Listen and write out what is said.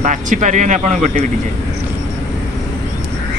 ବାଛି ପାରିବେନି ଆପଣ ଗୋଟେ ବି ଡିଜାଇନ୍।